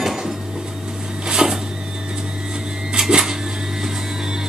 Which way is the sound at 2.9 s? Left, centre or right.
Centre.